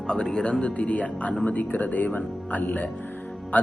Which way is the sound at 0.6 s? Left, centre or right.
Left.